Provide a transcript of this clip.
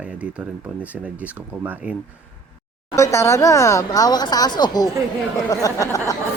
Kaya dito rin po ni sinuggest kong kumain. Hoy, tara na! Maawa ka sa aso.